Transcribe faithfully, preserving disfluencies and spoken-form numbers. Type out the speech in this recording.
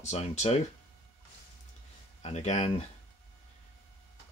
Zone two, and again.